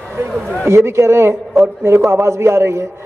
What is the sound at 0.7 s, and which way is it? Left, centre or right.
A man's voice, right.